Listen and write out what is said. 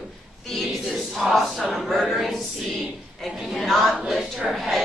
Thebes is tossed on a murdering sea and cannot lift her head.